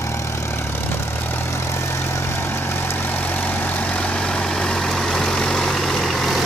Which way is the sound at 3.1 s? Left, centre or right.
Left.